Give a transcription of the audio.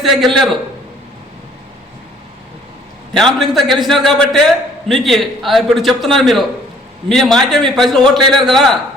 గెలిచారు, ట్యాంపరింగ్తో గెలిచినారు కాబట్టి మీకు ఇప్పుడు చెప్తున్నారు మీరు. మాకే మీ ప్రజలు ఓట్లు వేయలేరు కదా.